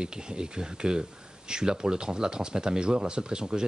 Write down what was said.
Et que je suis là pour la transmettre à mes joueurs. La seule pression que j'ai,